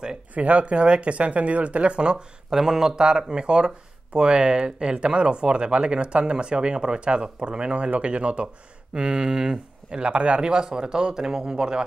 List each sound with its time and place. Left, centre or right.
0.3 s speech: right
2.5 s speech: centre; by 8.5 s right
8.9 s speech: right
10.4 s speech: right